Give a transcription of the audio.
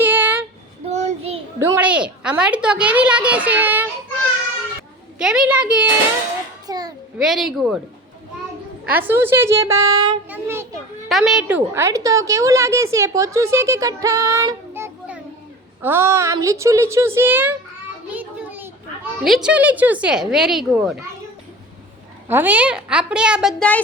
ડુંગળી. આ મળ તો કેવી લાગે છે? કેવી લાગે? Very good. આ શું છે જેબા? ટમેટું. અડ તો કેવું લાગે છે? પોચું છે કે કઠણ? હા, આમ લીચું લીચું છે? લીચું લીચું છે. Very good. હવે આપણે આ બધા.